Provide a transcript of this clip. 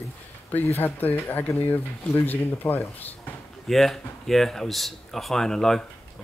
But you've had the agony of losing in the playoffs. Yeah, that was a high and a low.